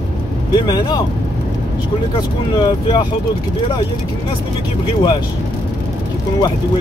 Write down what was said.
بمعنى شكون اللي كتكون فيها حظوظ كبيرة؟ هي ديك الناس اللي ما كيبغيوهاش. كيكون واحد.